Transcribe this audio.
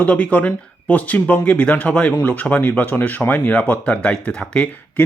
দাবি করেন, পশ্চিমবঙ্গে বিধানসভা এবং লোকসভা নির্বাচনের সময় নিরাপত্তার দায়িত্বে থাকে।